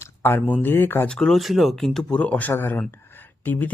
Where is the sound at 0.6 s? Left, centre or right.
Left.